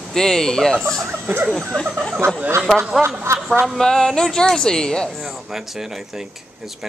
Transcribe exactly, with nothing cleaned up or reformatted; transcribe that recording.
D, yes. From from from uh, New Jersey, yes. Well, that's it, I think. It's been.